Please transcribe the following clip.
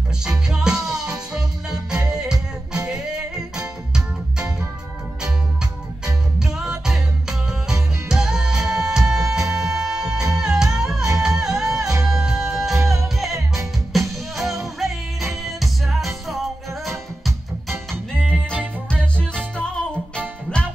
She comes from nothing, yeah. Nothing but love, yeah. Her radiance shines stronger than any precious stone. Well, I